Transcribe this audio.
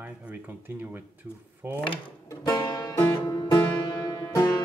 And we continue with 2, 4.